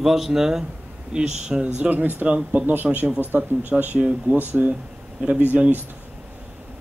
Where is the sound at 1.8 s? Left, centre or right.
Right.